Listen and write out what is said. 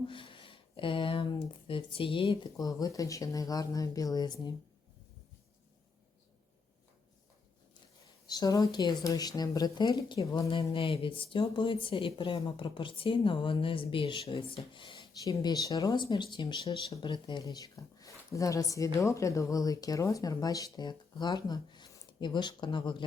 В цієї такої витонченої гарної білизні. Широкі і зручні бретельки, вони не відстьобуються і прямо пропорційно вони збільшуються. Чим більше розмір, тим ширша бретелечка. Зараз відеогляду великий розмір, бачите, як гарно і вишукано виглядає.